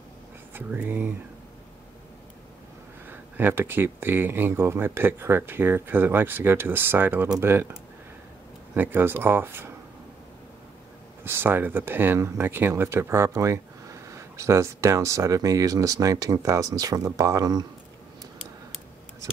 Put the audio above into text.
3. I have to keep the angle of my pick correct here because it likes to go to the side a little bit and it goes off the side of the pin and I can't lift it properly. So that's the downside of me using this 19 thousandths from the bottom. It's a